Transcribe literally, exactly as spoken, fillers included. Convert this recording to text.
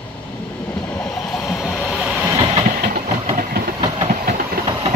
(no speech)